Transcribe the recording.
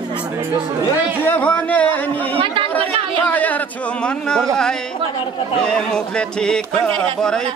जे भने नि तयार छु मन्नलाई, ए मुखले ठिक बरै।